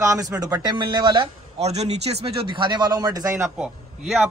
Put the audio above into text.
काम इसमें दुपट्टे में मिलने वाला है। और जो नीचे इसमें जो दिखाने वाला हूँ मैं डिजाइन आपको, ये आपको।